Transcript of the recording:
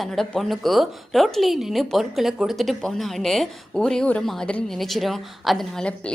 தன்னோட பொண்ணுக்கு ரோட்லேயே நின்று பொருட்களை கொடுத்துட்டு போனான்னு ஊரே ஒரு மாதிரி நினைச்சிரும். அதனால.